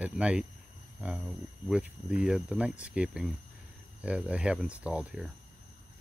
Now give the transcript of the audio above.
At night with the nightscaping that I have installed here.